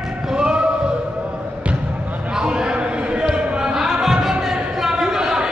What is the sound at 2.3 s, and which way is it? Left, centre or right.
Basketball bounce, centre.